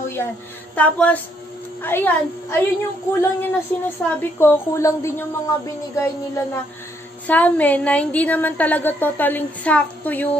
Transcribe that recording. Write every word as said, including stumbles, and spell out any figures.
Yan. Tapos, ayan, ayun yung kulang niya na sinasabi ko. Kulang din yung mga binigay nila na sa amin na hindi naman talaga totaling sakto yung